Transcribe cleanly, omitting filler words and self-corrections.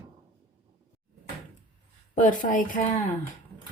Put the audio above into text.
เปิดไฟค่ะ